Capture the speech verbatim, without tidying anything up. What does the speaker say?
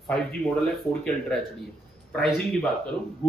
Five G model है, four के ultra H D है। प्राइसिंग की बात करूं।